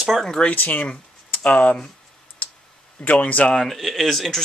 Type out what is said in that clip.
Spartan Gray Team goings on is interesting.